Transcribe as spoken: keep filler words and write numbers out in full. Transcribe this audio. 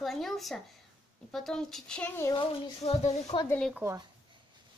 Наклонился, и потом течение его унесло далеко-далеко.